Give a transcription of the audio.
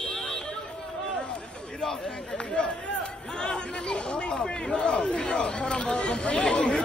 Get up, Sandra, get up. Get up. Get up. Get up.